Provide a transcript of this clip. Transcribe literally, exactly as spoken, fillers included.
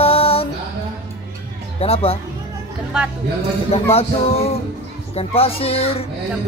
Ikan apa? Ikan batu. Ikan batu, ikan pasir.